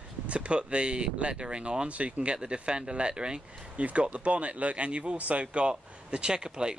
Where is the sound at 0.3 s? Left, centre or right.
Right.